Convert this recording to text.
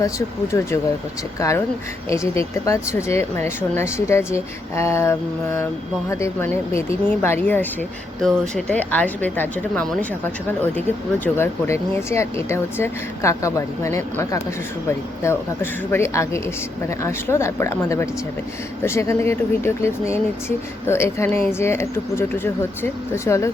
পাচ্ছ পুজোর জোগাড় করছে, কারণ এই যে দেখতে পাচ্ছ যে মানে সন্ন্যাসীরা যে মহাদেব মানে বেদি নিয়ে বাড়ি আসে, তো সেটাই আসবে, তার জন্য মামনি সকাল সকাল ওইদিকে পুরো জোগাড় করে নিয়েছে। আর এটা হচ্ছে কাকা বাড়ি, মানে আমার কাকা শ্বশুর বাড়ি। তো কাকা শ্বশুর বাড়ি আগে মানে আসলো, তারপর আমাদের বাড়ি যাবে। তো সেখান থেকে একটু ভিডিও ক্লিপস নিয়ে নিচ্ছি। তো এখানে এই যে একটু পুজো টুজো হচ্ছে, তো চলো।